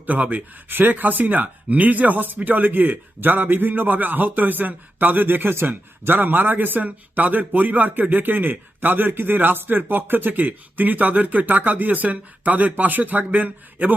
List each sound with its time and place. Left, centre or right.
0.0 s speech: right